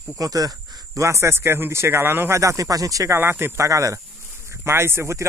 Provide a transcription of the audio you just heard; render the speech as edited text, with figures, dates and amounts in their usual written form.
Por conta do acesso que é ruim de chegar lá, não vai dar tempo pra gente chegar lá a tempo, tá, galera? Mas eu vou tirar.